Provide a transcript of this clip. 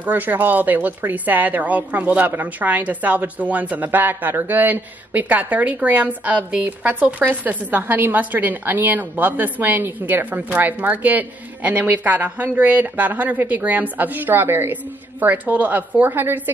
Grocery haul. They look pretty sad. They're all crumbled up, and I'm trying to salvage the ones on the back that are good. We've got 30 grams of the Pretzel Crisp. This is the honey mustard and onion. Love this one. You can get it from Thrive Market. And then we've got about 150 grams of strawberries for a total of 460.